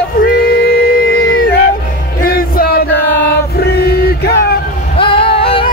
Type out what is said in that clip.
Freedom in South Africa.